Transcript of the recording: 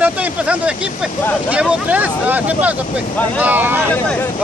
Estoy empezando de aquí, pues. Llevo tres. Ah, ¿qué pasa, pues?